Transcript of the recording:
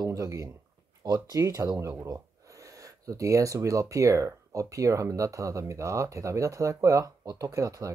자동적인, 어찌 자동적으로. So the answer will appear. Appear 하면 나타나답니다. 대답이 나타날 거야. 어떻게 나타날